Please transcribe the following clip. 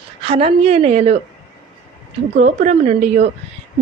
హనన్యేలు గోపురము నుండి.